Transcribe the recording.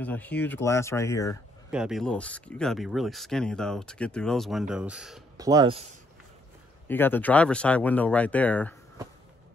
There's a huge glass right here. You gotta be really skinny though to get through those windows. Plus, you got the driver's side window right there.